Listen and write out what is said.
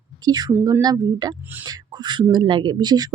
কি সুন্দর না ভিউটা, খুব সুন্দর লাগে। বিশেষ।